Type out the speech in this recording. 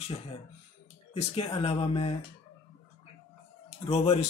है। इसके अलावा मैं रोवर।